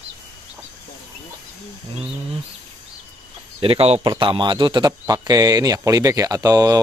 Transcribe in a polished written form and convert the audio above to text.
Jadi kalau pertama itu tetap pakai ini ya, polybag ya, atau